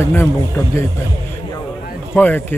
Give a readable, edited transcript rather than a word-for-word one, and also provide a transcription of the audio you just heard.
Nem voltak gépek. Faeké.